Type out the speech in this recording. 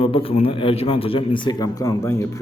Bakımını Ercüment Hocam Instagram kanalından yapıyor.